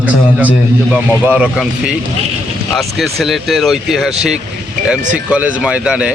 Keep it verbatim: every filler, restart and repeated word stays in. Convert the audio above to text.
বা মোবারকান ফি। আজকে সিলেটের ঐতিহাসিক এমসি কলেজ ময়দানে।